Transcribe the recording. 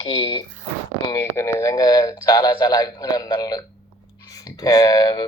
మీకు నిజంగా చాలా చాలా అభినందనలు.